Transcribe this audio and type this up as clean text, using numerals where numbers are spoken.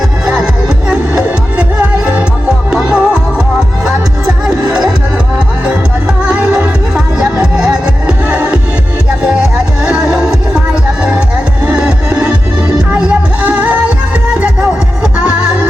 อย่าใจเหมือนคือความเหนื่อยความมองความโม่ความปากใจเสียจนหอนตอนตายลุงสีไฟอย่าแพ้เด้อ อย่าแพ้เด้อลุงสีไฟอย่าแพ้เด้อ ไอ้อย่าเพลออย่าเพลอจะเข้าแข่งขัน